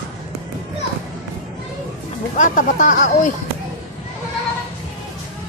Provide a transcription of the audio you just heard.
Bugata bataa oy.